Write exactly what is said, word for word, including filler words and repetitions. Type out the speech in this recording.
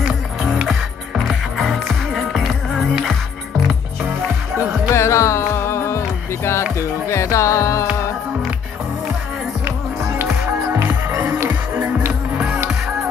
Do better, we got do better.